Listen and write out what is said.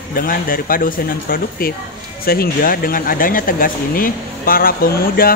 Dengan daripada usia non produktif. Sehingga dengan adanya tegas ini, para pemuda